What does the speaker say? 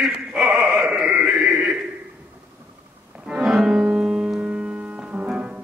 Parli.